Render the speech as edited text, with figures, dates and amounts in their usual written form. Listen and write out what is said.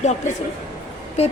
Doctor.